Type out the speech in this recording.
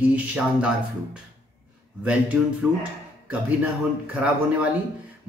शानदार flute, well tuned flute, कभी ना खराब होने वाली।